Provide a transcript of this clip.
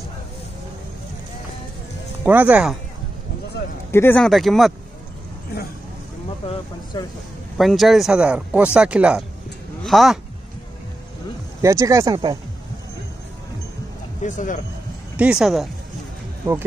कोणाचा आहे हा? किती सांगता किंमत? किंमत 45. 45,000. कोसा खिलार. हा, याची काय सांगताय? 30,000. 30,000. ओके.